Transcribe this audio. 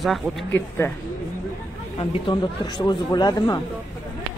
Uzoq o'tib ketdi. Betonda turishni o'zi bo'ladimi?